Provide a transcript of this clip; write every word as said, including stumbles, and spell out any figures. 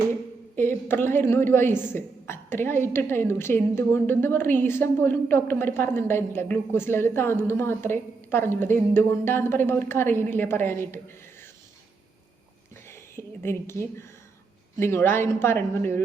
ഏപ്രിലായിരുന്നു ഒരു വയസ്സ്, അത്രേ ആയിട്ടുണ്ടായിരുന്നു. പക്ഷെ എന്തുകൊണ്ടെന്ന് റീസൺ പോലും ഡോക്ടർമാർ പറഞ്ഞിട്ടുണ്ടായിരുന്നില്ല. ഗ്ലൂക്കോസ് ലെവൽ താന്നു മാത്രമേ പറഞ്ഞുള്ളൂ. അത് എന്തുകൊണ്ടാന്ന് പറയുമ്പോൾ അവർക്ക് അറിയണില്ല പറയാനായിട്ട്. ഇതെനിക്ക് നിങ്ങളോട് ആരെങ്കിലും പറയണമെന്നുണ്ടെങ്കിൽ.